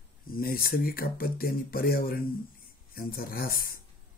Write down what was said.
नैसर्गिक आपत्ती आणि पर्यावरण यांचा ऱ्हास.